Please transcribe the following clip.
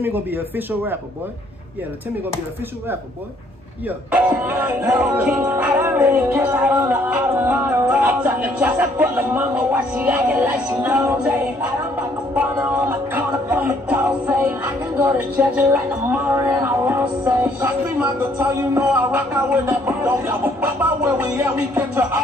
Timmy gonna be an official rapper, boy. Yeah, Timmy gonna be an official rapper, boy. Yeah. No king, I don't really cash out on the automata. I talk the trash, I put the mama why she acting like she knows it. I don't buy Cabana on my corner for me toes. I can go to judge it like tomorrow and I won't say. Pass me my guitar, you know I rock out with that. Don't give a fuck about where we at, we catch a.